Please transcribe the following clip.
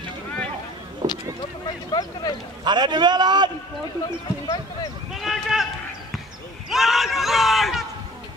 Ga het duel aan!